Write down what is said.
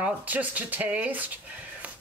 Just to taste.